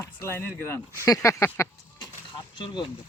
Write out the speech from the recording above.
লাইনের গ্রাম খাচ্চর গন্ধ।